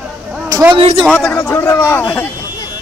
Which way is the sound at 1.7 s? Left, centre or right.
Left.